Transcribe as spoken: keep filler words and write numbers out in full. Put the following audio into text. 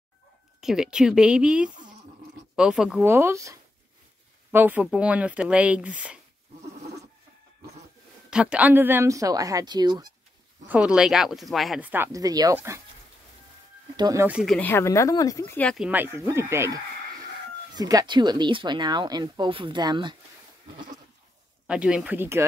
Okay, we got two babies. Both are girls. Both were born with the legs tucked under them, so I had to pull the leg out, which is why I had to stop the video. Don't know if she's gonna have another one. I think she actually might. She's really big. She's got two at least right now, and both of them are doing pretty good.